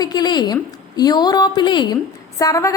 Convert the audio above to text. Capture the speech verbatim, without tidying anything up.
ിലെയും യൂറോപ്പിലെയും സർവ.